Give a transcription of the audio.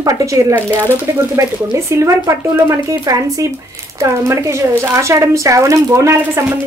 పట్టు చీరలు అండి, అదొకటి గుర్తుపెట్టుకోండి. సిల్వర్ పట్టులో మనకి ఫ్యాన్సీ, మనకి ఆషాఢం శ్రావణం బోనాలకు సంబంధించి.